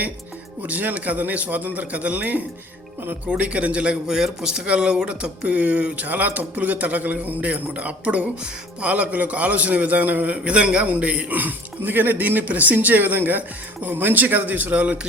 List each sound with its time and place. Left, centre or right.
0.6 s a man's voice: right
4.0 s a man's voice: centre; by 14.9 s right